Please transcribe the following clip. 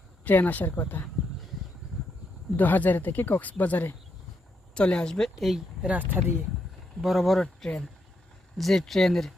Train আসার কথা। দোহাজারী থেকে কক্সবাজারে চলে আসবে এই রাস্তা দিয়ে বড় বড় ট্রেন, যে ট্রেনের।